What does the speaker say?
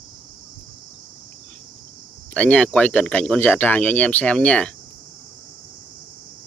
Đấy nha, quay cận cảnh con dạ tràng cho anh em xem nha.